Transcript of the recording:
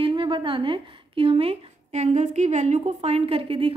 में बताना है कि हमें एंगल्स की वैल्यू को फाइंड करके दिखा।